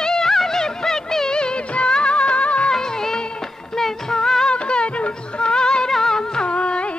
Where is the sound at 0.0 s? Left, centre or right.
Centre; by 2.7 s left.